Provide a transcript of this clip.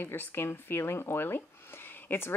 Leave your skin feeling oily. It's